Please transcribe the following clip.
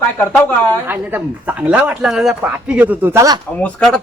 काय करताव काय? नाही तर चांगला वाटला ना, पाठी घेत होतो. चला. मुस्काट.